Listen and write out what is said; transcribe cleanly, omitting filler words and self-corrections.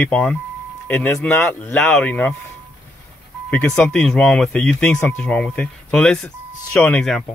On, and it's not loud enough because something's wrong with it. You think something's wrong with it. So let's show an example.